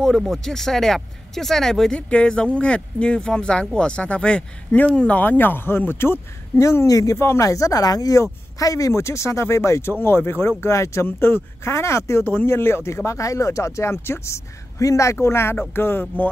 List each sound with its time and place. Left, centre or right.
0.0 s speech: centre; by 12.3 s left
12.3 s speech: left